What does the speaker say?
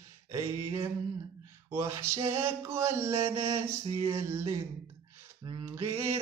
أيامنا وحشاك ولا ناسي اللي انت من غير.